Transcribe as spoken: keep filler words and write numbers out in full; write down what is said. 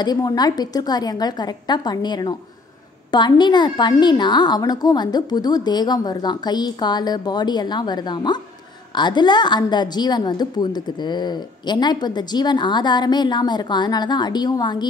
பதிமூணு நாள் பித்ருக்காரியங்கள் கரெக்டாக பண்ணிடணும். பண்ணின பண்ணினா அவனுக்கும் வந்து புது தேகம் வருதாம், கை கால் பாடி எல்லாம் வருதாமா. அதில் அந்த ஜீவன் வந்து பூந்துக்குது. ஏன்னா இப்போ இந்த ஜீவன் ஆதாரமே இல்லாமல் இருக்கும், அதனால தான் அடியும் வாங்கி.